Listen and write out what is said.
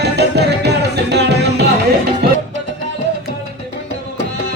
சின்னாடகம்மா. 9 நாள்.